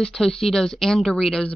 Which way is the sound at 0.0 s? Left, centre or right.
Centre.